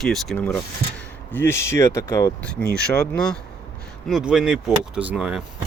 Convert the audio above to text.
Київські номера. Є ще така от ніша одна. Ну, двойний пол, хто знає.